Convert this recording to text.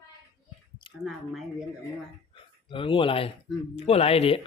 เอาหน้าไม้เลี้ยงกับงัว เออ งัวหลาย งัวหลายอีหลี